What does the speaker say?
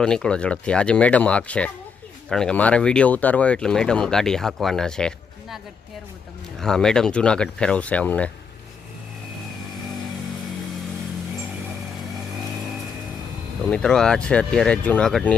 નીકળો ઝડપથી. આજે મેડમ હાંકશે, કારણ કે મારે વિડીયો ઉતારવા હોય એટલે મેડમ ગાડી હાંકવાના છે. જુનાગઢ ફેરવું તમને. હા, મેડમ જુનાગઢ ફેરવશે અમને. તો મિત્રો, આ છે અત્યારે જુનાગઢની.